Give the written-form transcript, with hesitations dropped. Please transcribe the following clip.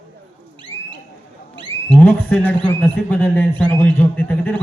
वक्त से लड़कर नसीब बदल लिया इंसान, वही जो अपनी तकदीर।